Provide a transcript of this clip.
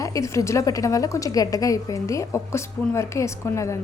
ఇది ఫ్రిడ్జ్లో పెట్టడం వల్ల కొంచెం గడ్డగా అయిపోయింది. ఒక్క స్పూన్ వరకు వేసుకున్నది.